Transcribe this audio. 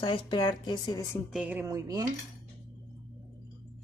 A esperar que se desintegre muy bien.